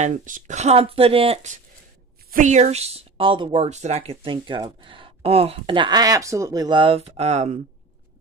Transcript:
confident, fierce, all the words that I could think of. Oh, and I absolutely love